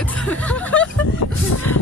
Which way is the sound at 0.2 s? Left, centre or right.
Centre.